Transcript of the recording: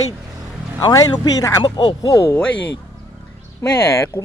เอาให้ลูกพี่ถามบอกโอ้โห แม่กู